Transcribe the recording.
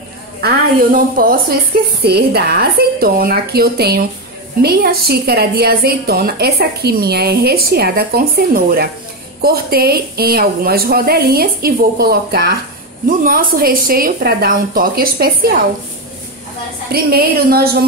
Ah, e eu não posso esquecer da azeitona. Aqui eu tenho meia xícara de azeitona. Essa aqui minha é recheada com cenoura. Cortei em algumas rodelinhas e vou colocar no nosso recheio para dar um toque especial. Primeiro, nós vamos